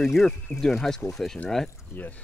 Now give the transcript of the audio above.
You're doing high school fishing, right? Yes.